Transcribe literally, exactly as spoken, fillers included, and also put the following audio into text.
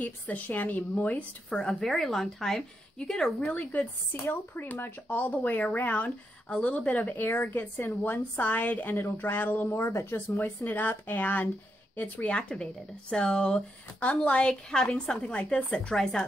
Keeps the chamois moist for a very long time. You get a really good seal pretty much all the way around. A little bit of air gets in one side and it'll dry out a little more, but just moisten it up and it's reactivated. So unlike having something like this that dries out